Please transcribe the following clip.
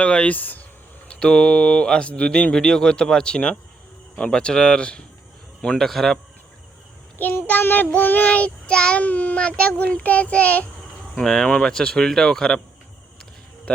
Guys, তো আজ দুদিন ভিডিও করতে পারছি না, আমার বাচ্চাটার মনটা খারাপ। কিন্তু আমার বমি হচ্ছে আর মাথা গুলতেছে। হ্যাঁ, আমার বাচ্চার শরীরটাও খারাপ।